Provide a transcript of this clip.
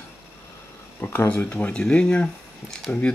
Показывает два деления. Если там видно.